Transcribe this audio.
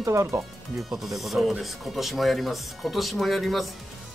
ントがあるということでございます。そうです。今年もやります。今年もやります。